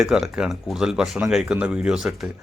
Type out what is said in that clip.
കിടക്കുകയാണ്. കൂടുതൽ ഭക്ഷണം കഴിക്കുന്ന വീഡിയോസ് ഇട്ട്.